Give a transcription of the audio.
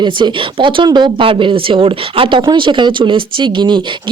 প্রচণ্ড বার বেড়েছে ওর। আর তখনই সেখানে চলে এসেছে গিনি।